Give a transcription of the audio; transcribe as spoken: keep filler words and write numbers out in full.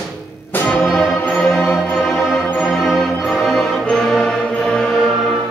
(no speech)